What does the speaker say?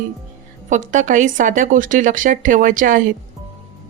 फक्त काही साध्या गोष्टी लक्षात ठेवायच्या आहेत.